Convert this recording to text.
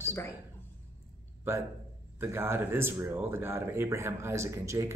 Right. But the God of Israel, the God of Abraham, Isaac, and Jacob,